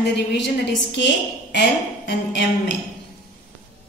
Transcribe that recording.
The revision, that is K, L and M.